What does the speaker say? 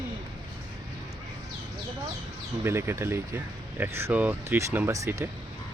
বেলেঘাটা লেকে 130 নম্বর সিটে।